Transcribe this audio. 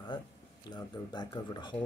All right, now go back over to